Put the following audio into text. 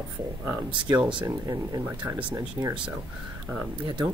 Helpful skills in my time as an engineer. So yeah, don't